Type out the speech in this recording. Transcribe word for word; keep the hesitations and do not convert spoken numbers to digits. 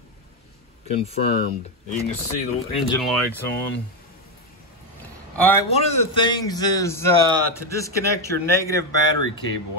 Confirmed. You can see the engine lights on. All right, one of the things is uh, to disconnect your negative battery cable.